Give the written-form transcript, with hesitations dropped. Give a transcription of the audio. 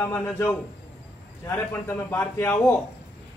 ન જવું. જ્યારે પણ તમે બહારથી આવો.